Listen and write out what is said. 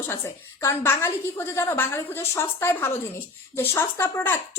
আছে। কারণ বাঙালি কি খোঁজে জানো? বাঙালি খোঁজে সস্তায় ভালো জিনিস, যে সস্তা প্রোডাক্ট।